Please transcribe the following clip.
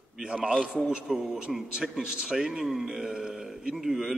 Vi har meget fokus på sådan teknisk træning, individuel.